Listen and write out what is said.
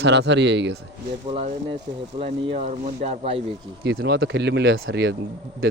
সারাসারি হয়ে গেছে। যে পোলা এনেছে হে পোলা নিয়ে ওর মধ্যে আর পাইবে কি? কিছু না তো খেলে মিলে সারিয়ে।